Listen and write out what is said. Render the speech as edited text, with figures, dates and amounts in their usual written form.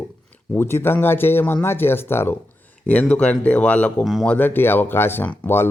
ఉచితంగా చేయమన్నా చేస్తారు. ఎందుకంటే వాళ్లకు మొదటి అవకాశం. వాళ్ళు.